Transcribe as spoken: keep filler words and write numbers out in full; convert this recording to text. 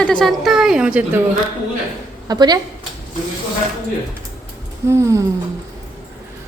Santai-santai yang macam tu. Satu je. Apa dia? Dia satu je. Hmm.